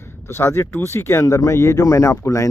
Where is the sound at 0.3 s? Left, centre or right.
Left.